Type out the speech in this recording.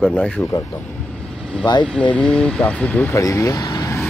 करना शुरू करता हूँ। बाइक मेरी काफ़ी दूर खड़ी हुई है।